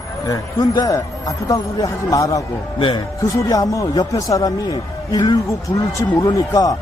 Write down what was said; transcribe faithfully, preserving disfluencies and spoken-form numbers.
네. 근데 아프다는 소리 하지 말라고. 네. 그 소리 하면 옆에 사람이 일일구 부를지 모르니까.